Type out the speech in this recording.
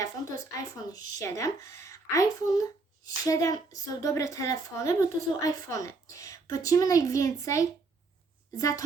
Telefon to jest iPhone 7. iPhone 7 są dobre telefony, bo to są iPhony. Płacimy najwięcej za to.